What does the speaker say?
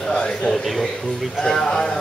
For the York Brewery Trail.